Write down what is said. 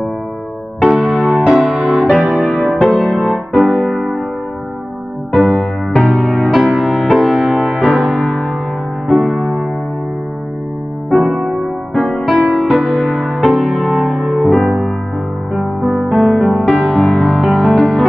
(no speech)